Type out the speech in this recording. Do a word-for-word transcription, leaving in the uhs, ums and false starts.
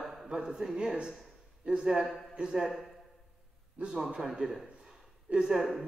But the thing is, is that, is that, this is what I'm trying to get at, is that